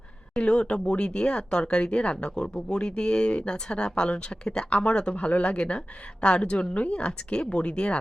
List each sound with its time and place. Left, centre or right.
0.3 s speech: centre